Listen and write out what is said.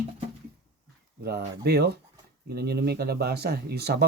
Grabe oh. Tingnan nyo naman yung kalabasa. Yung sabaw.